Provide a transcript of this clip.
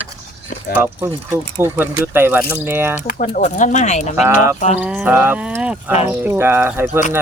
ขอบคุณผู้เพิ่นอยู่ไต้หวันนำแน่ ผู้คนโอนเงินมาให้นะแม่นบ่ ครับ ครับ ไอ้ก็ให้เพิ่น